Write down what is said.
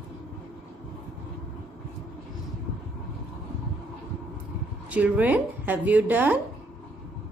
Children, have you done?